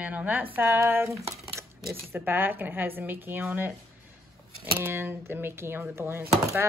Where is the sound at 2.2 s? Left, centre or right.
Right.